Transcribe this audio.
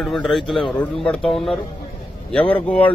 రైతులేమో రోడ్డును పడతా ఉన్నారు. ఎవరికి వాళ్ళు.